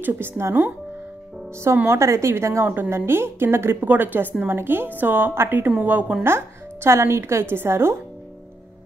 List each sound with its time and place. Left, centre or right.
0.0 s a woman's voice: right
1.9 s a woman's voice: right
2.7 s a woman's voice: right
3.8 s a woman's voice: right
5.8 s a woman's voice: right
6.2 s a woman's voice: right